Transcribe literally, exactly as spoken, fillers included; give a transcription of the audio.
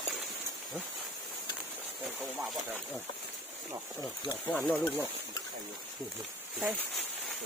เขามาบ่ได้ เออ งามเนาะลูกเนาะ ไป